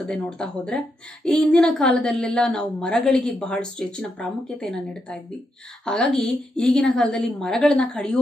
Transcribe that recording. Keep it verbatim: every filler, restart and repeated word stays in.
ನೋಡ್ತಾ ಹೋದ್ರೆ ಈ ಹಿಂದಿನ ಕಾಲದಲ್ಲೆಲ್ಲ ನಾವು ಮರಗಳಿಗೆ ಬಹಳಷ್ಟು ಹೆಚ್ಚಿನ ಪ್ರಾಮುಖ್ಯತೆಯನ್ನು ನೀಡ್ತಾ ಇದ್ವಿ. ಹಾಗಾಗಿ ಈಗಿನ ಕಾಲದಲ್ಲಿ ಮರಗಳನ್ನ ಕಡಿಯೋ.